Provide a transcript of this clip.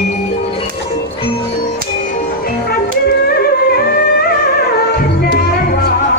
(no speech)